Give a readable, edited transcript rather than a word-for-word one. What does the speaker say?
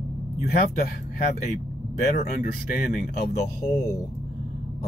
You have to have a better understanding of the whole.